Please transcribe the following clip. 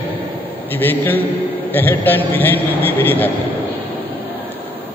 The vehicle ahead and behind will be very happy.